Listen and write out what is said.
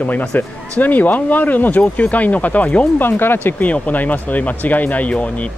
と思います。ちなみにワンワールドの上級会員の方は4番からチェックインを行いますので、間違いないように。